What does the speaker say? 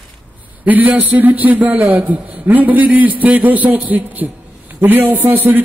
Il y a celui qui est malade, nombriliste et égocentrique. Il y a enfin celui